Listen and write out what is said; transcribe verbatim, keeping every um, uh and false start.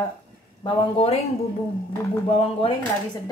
Bawang goreng, bumbu, bumbu bawang goreng lagi sedap.